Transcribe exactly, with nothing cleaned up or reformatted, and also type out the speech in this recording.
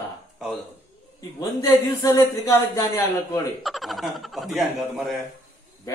ಹೌದೌದು. ಈಗ ಒಂದೇ ದಿವಸಲ್ಲೇ ತ್ರಿಕಾಲ ಜ್ಞಾನಿ ಆಗ್ಲಕ್ ಕೋಳಿ. ಅದು ಹೆಂಗದು ಮರೆ?